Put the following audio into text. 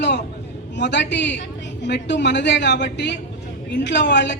మొదటి మెట్టు మనదే కాబట్టి ఇంట్లో వాళ్ళకి.